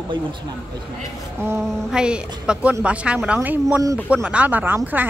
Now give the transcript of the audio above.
3 4ឆ្នាំ3ឆ្នាំ។ អូហើយប្រកួតរបស់ឆៅម្ដងនេះមុនប្រកួតមកដល់បារម្ភខ្លះ?